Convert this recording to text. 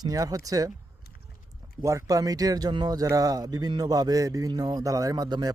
বসনিয়ার হচ্ছে ওয়ার্ক পারমিটের জন্য যারা বিভিন্নভাবে বিভিন্ন দালালের মাধ্যমে।